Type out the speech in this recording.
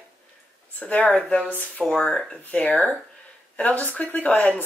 So there are those four there. And I'll just quickly go ahead and